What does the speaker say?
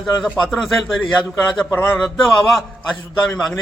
पात्र नसेल तरी या दुकानाचा परवाना रद्द व्हावा अशी सुद्धा मी मागणी.